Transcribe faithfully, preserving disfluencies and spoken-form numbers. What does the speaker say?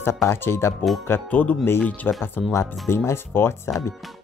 Essa parte aí da boca, todo meio, a gente vai passando um lápis bem mais forte, sabe?